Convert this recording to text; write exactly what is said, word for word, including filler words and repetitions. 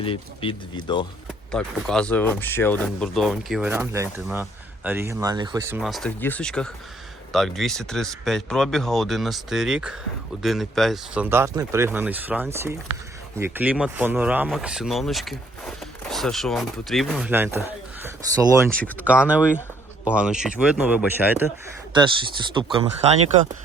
Під відео. Так, показую вам ще один бордовенький варіант. Гляньте на оригінальних вісімнадцяти дісочках. Так, двісті тридцять п'ять пробіга, одинадцятий рік, один і п'ять стандартний, пригнаний з Франції. Є клімат, панорама, ксеноночки. Все, що вам потрібно, гляньте. Салончик тканевий, погано чуть видно, вибачайте. Теж шестиступка механіка.